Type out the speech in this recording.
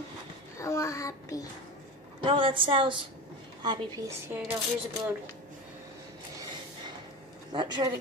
I want happy. No, that's Sal's happy piece. Here you go. Here's a balloon. Not trying to.